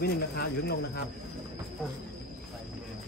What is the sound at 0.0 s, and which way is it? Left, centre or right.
Speech, left.